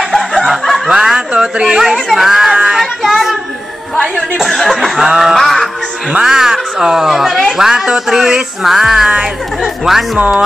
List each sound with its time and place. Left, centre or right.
0.8 s a sound: centre
1.7 s speech: centre
2.8 s child singing: centre
4.0 s speech: centre
5.0 s speech: centre
5.3 s music: centre
6.2 s speech: centre
10.1 s music: right